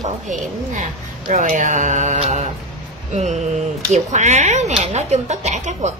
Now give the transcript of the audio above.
Bảo hiểm nè, rồi chìa khóa nè, nói chung tất cả các vật.